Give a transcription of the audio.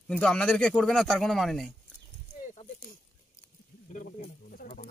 কিন্তু আপনাদেরকে করবে না তার কোনো মানে নেই।